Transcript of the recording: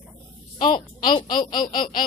Oh, oh, oh, oh, oh, oh.